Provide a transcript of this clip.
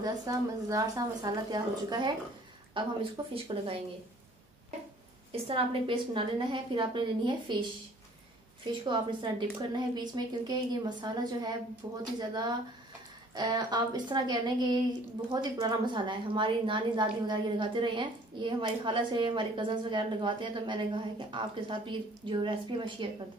सा मज़ेदार सा मसाला तैयार हो चुका है। अब हम इसको फ़िश को लगाएंगे। इस तरह आपने पेस्ट बना लेना है। फिर आपने लेनी है फ़िश। फ़िश को आपने इस तरह डिप करना है बीच में, क्योंकि ये मसाला जो है बहुत ही ज़्यादा, आप इस तरह कह लें कि बहुत ही पुराना मसाला है। हमारी नानी दादी वगैरह ये लगाते रहे हैं, ये हमारी खाला से हमारी कज़न्स वगैरह लगवाते हैं। तो मैंने कहा है कि आपके साथ भी जो रेसिपी मैं शेयर कर दूँ।